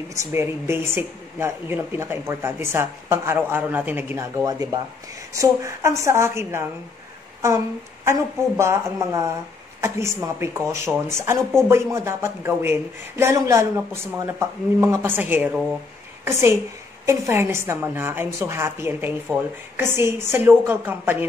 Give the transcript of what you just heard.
It's very basic na yun ang pinaka-importante sa pang-araw-araw natin na ginagawa, 'di ba? So, ang sa akin lang, ano po ba ang mga at least mga precautions? Ano po ba yung mga dapat gawin, lalong-lalo na po sa mga pasahero? Kasi, in fairness naman ha, I'm so happy and thankful kasi sa local company.